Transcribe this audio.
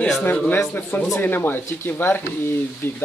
Вниз не функції немає, тільки вверх і в бік.